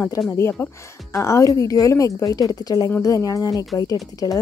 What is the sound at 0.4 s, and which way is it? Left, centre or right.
A woman's voice, left.